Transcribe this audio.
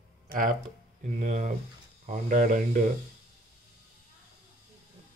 App in Android and.